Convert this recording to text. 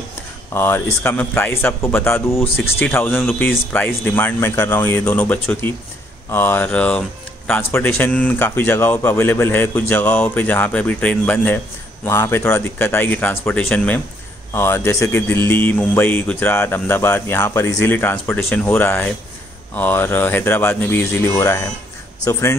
और इसका मैं प्राइस आपको बता दूँ, 60,000 rupees price demand मैं कर रहा हूँ ये दोनों बच्चों की। और ट्रांसपोर्टेशन काफ़ी जगहों पे अवेलेबल है, कुछ जगहों पे जहाँ पे अभी ट्रेन बंद है वहाँ पे थोड़ा दिक्कत आएगी ट्रांसपोर्टेशन में। और जैसे कि दिल्ली, मुंबई, गुजरात, अहमदाबाद, यहाँ पर इजीली ट्रांसपोर्टेशन हो रहा है और हैदराबाद में भी इजीली हो रहा है। So friends.